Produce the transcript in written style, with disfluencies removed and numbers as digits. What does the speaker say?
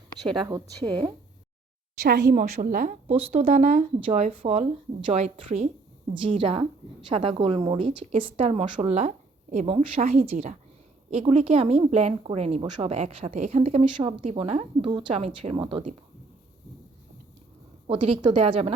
সেটা হচ্ছে শাহি মশলা, পোস্তদানা, জয়ফল, জয়ত্রী, জিরা, সাদা গোলমরিচ, স্টার মশলা এবং শাহি জিরা। এগুলিকে আমি ব্লেন্ড করে নিব সব একসাথে। এখান থেকে আমি সব দিব না, 2 চামচের মতো দিব, অতিরিক্ত দেওয়া যাবে না।